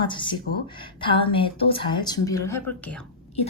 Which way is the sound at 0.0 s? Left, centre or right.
Centre.